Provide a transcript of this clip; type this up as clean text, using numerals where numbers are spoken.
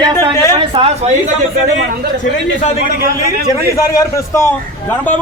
Sir స్వయంగా చెప్పాడు. మనందరూ చిరంజీవి సార్ దగ్గరికి వెళ్ళి, చిరంజీవి సార్ గారు ప్రస్తుతం గణబాబు.